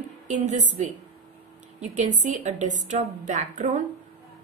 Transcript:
In this way. You can see a desktop background.